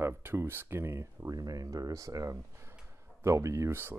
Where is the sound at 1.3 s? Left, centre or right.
Right.